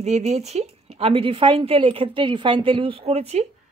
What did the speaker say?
দিয়ে দিয়েছি। আমি রিফাইন তেল, এক্ষেত্রে রিফাইন তেল ইউজ করেছি।